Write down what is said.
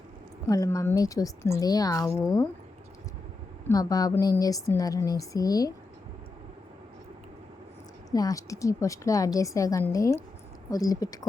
వాళ్ళ మమ్మీ చూస్తుంది ఆవు మా బాబుని ఏం చేస్తున్నారు అనేసి. లాస్ట్కి ఫస్ట్లో యాడ్ చేసాకండి వదిలిపెట్టుకో.